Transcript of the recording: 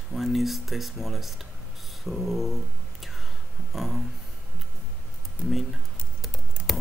One is the smallest. So min.